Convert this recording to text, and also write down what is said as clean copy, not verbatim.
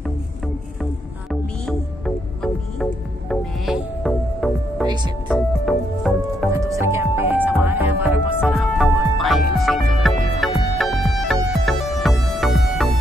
Mummy, मैं, ऋषित। दूसरे cab में सामान है हमारा बहुत सारा और पायल, शेखर।